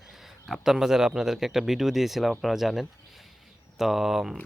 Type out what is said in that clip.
কাপ্তান বাজারে আপনাদেরকে একটা ভিডিও দিয়েছিলাম, আপনারা জানেন। তো।